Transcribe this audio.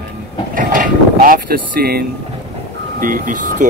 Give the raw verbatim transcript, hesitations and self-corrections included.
After seeing the, the store.